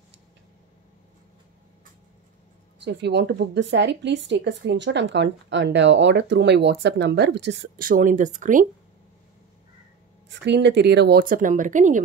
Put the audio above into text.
So if you want to book this saree, please take a screenshot and order through my WhatsApp number, which is shown in the screen. ஸ்க்ரீனில் தெரிகிற WhatsApp நம்பருக்கு நீங்கள்.